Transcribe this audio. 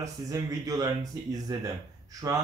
Sizin videolarınızı izledim. Şu an